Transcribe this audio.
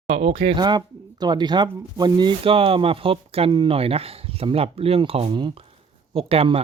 โอเคครับ สวัสดีครับ วันนี้ก็มาพบกันหน่อยนะสำหรับเรื่องของ โปรแกรมอ่ะ